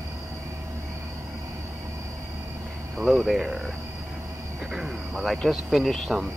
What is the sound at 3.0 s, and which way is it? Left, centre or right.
Speech, centre.